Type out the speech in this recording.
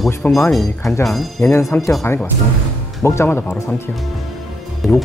먹고 싶은 마음이 간절한 예년 3tier 가는 게 맞습니다. 먹자마자 바로 3tier.